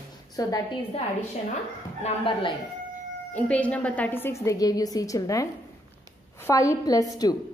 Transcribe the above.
So that is the addition on number line. In page number 36 they gave you, see children, 5 plus 2.